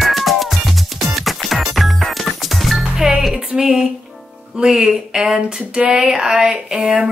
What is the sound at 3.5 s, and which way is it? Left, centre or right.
Speech, centre.